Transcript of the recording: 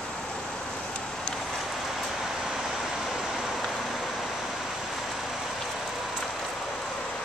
(no speech)